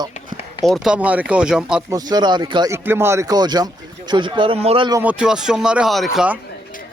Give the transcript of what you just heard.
Ortam harika hocam, atmosfer harika, iklim harika hocam. Çocukların moral ve motivasyonları harika.